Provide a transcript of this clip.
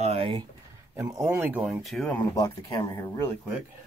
I am only going to, I'm going to block the camera here really quick.